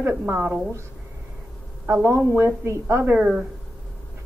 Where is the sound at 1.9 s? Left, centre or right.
Right.